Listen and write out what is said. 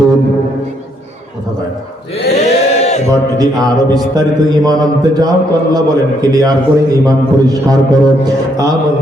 কথা কয় না। এবার যদি আরো বিস্তারিত ঈমান আনতে চাও তো আল্লাহ বলেন ক্লিয়ার করে ঈমান পরিষ্কার করো।